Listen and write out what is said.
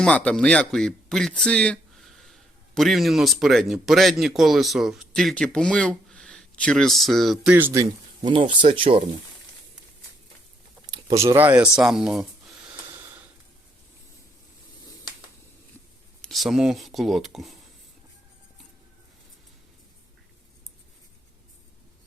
Нема там ніякої пильці порівняно з переднім. Переднє колесо тільки помив, через тиждень воно все чорне. Пожирає саму колодку.